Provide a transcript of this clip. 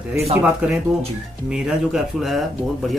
Rate की बात करें तो मेरा जो कैप्सूल है बहुत बढ़िया।